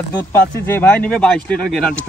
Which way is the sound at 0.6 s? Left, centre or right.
Centre.